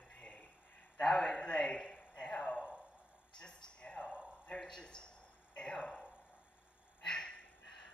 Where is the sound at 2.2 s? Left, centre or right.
Centre.